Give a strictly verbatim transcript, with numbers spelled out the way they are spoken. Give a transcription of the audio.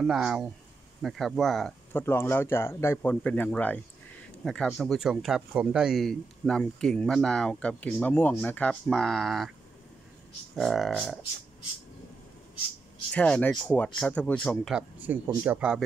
นาว นะครับว่าทดลองแล้วจะได้ผลเป็นอย่างไร นะครับท่านผู้ชมครับผมได้นำกิ่งมะนาวกับกิ่งมะม่วงนะครับมา แช่ในขวดครับท่านผู้ชมครับซึ่งผมจะพาไป